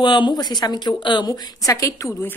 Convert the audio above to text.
Amo, vocês sabem que eu amo. Ensaquei tudo.